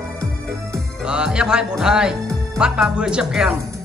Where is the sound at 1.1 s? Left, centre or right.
Centre.